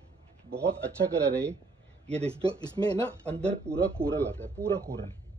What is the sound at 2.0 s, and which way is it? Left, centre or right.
Speech, centre.